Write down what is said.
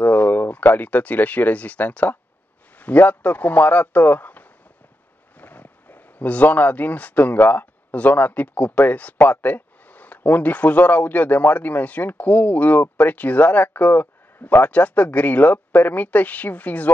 Calitățile și rezistența. Iată cum arată zona din stânga, zona tip coupe spate, un difuzor audio de mari dimensiuni cu precizarea că această grilă permite și